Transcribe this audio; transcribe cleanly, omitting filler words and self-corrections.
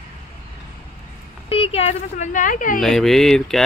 ये क्या है, तुम्हें समझ में आया क्या है? नहीं भाई, क्या?